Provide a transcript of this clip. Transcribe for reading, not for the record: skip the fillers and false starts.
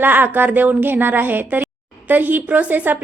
आकार देऊन घेणार आहे. तर ही प्रोसेस.